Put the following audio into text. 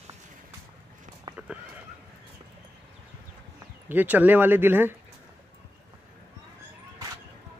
ये चलने वाले दिल हैं।